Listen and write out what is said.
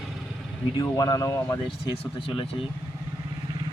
Video বানানো আমাদের শেষ হতে চলেছে।